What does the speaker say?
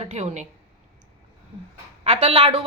ठेवणे. आता लाडू.